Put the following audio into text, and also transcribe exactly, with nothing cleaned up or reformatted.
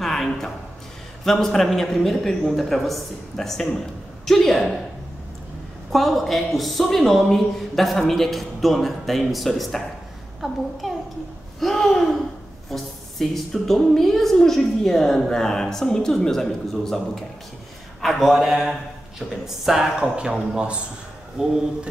Ah, então. Vamos para a minha primeira pergunta para você, da semana. Juliana, qual é o sobrenome da família que é dona da emissora Star? Albuquerque. Você estudou mesmo, Juliana. São muitos meus amigos os Albuquerque. Agora, deixa eu pensar qual que é o nosso outra.